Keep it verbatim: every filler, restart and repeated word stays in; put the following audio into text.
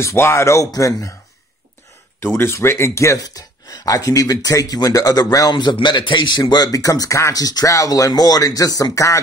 Wide open. Through this written gift, I can even take you into other realms of meditation where it becomes conscious travel and more than just some conscious.